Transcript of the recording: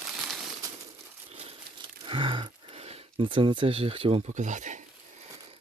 Ну це не це, що я хотів вам показати.